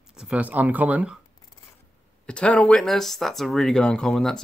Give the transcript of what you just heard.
It's the first uncommon. Eternal Witness, that's a really good uncommon. That's